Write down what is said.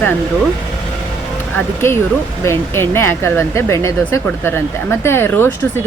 ಅಂದರು. ಅದಕ್ಕೆ ಇವರು ಎಣ್ಣೆ ಹಾಕಲ್ವಂತೆ, ಬೆಣ್ಣೆ ದೋಸೆ ಕೊಡ್ತಾರಂತೆ. ಮತ್ತು ರೋಸ್ಟು ಸಿಗುತ್ತೆ.